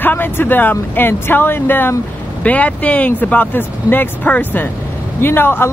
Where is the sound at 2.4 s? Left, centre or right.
Left.